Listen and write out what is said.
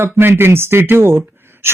Development Institute.